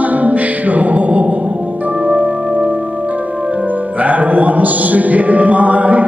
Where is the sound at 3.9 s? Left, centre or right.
Right.